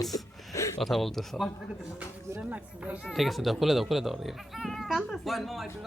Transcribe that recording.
কথা বলতেছ। ঠিক আছে, দাও, খুলে দাও, খুলে দাও।